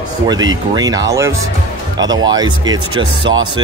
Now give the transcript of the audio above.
or the green olives. Otherwise, it's just sausage.